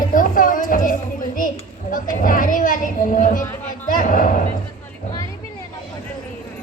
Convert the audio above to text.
Phone చేసింది. ఒకసారి వాళ్ళ ఇంటికి వెళ్ళి వద్దాం.